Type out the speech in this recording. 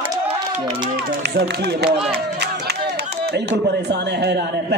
चलिए गजब की ये बॉल है, बिल्कुल परेशान है, हैरान है।